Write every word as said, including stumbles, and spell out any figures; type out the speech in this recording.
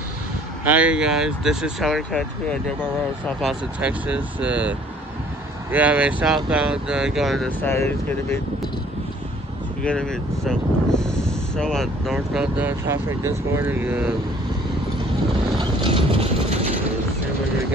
Hi guys, this is Tower Cat two at Delmar Road, South Austin, Texas. Uh, we have a southbound uh, going to side. It's gonna be, it's gonna be some somewhat northbound uh, traffic this morning. Uh, let's see if we can